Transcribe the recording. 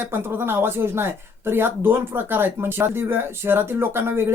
पंतप्रधान आवास योजना आहे, तर यात दोन प्रकार आहेत, म्हणजे शहरातील लोकांना वेगळे.